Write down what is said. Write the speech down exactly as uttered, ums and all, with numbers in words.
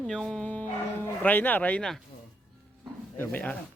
Yung Reyna, Reyna. May, ah,